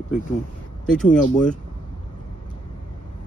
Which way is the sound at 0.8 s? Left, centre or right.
Centre.